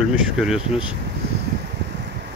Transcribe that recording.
Ölmüş görüyorsunuz.